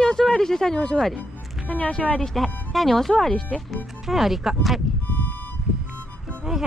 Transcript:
お座りして、サニお座り。サニお座りして、はい。サニお座りして。はい、おりこ。はい。はい。